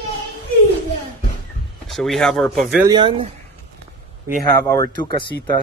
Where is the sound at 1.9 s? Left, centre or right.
Centre.